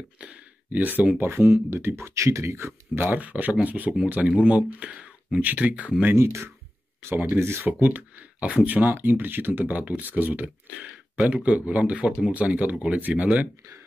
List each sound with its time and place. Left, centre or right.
0.2 s a sound: right
0.7 s speech: right
1.1 s speech: right
2.9 s speech: right
6.1 s speech: right
7.8 s speech: right
8.9 s speech: right